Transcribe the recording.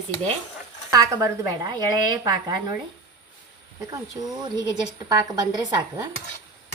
ಇದೆ. ಪಾಕ ಬರೋದು ಬೇಡ, ಎಳೆ ಪಾಕ ನೋಡಿ. ಬೇಕಾ ಒಂಚೂರು ಹೀಗೆ ಜಸ್ಟ್ ಪಾಕ ಬಂದರೆ ಸಾಕು.